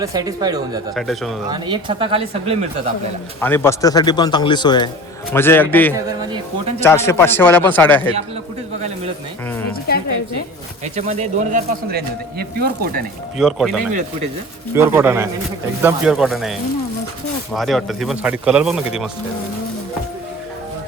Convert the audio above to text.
Satisfied होऊन जातात. Satisfy. आणि एक छताखाली सगळे मिळतात आपल्याला. आणि बस्त्यासाठी पण चांगली सोय आहे, म्हणजे अगदी जर म्हणजे कॉटनच्या 400-500 वाल्या पण साड्या आहेत. आपल्याला कुठेच बघायला मिळत नाही. ह्याची काय प्राइस आहे? ह्याच्यामध्ये 2000 पासून रेंज होते. हे प्युअर कॉटन आहे. हे नाही प्युअर कॉटन आहे. मिळत कुठेच. प्युअर कॉटन आहे, एकदम प्युअर कॉटन आहे. भारी वाटतं ही पण साडी. कलर बघ ना किती मस्त आहे.